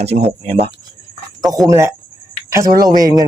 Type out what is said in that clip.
36 เห็นปะ ก็คุ้มแหละ ถ้าสมมติเราเวเงิน